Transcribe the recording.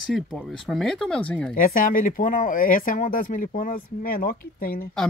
Pô, experimenta o melzinho aí. Essa é a melipona, essa é uma das meliponas menor que tem, né? A